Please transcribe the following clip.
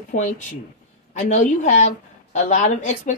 Disappoint you. I know you have a lot of expectations.